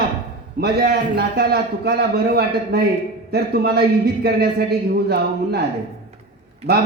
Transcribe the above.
माझ्या नाताला तुकाला बरं वाटत नाही, तर तुम्हाला इबीत करण्यासाठी घेऊन जावं म्हणून आले. बाबा.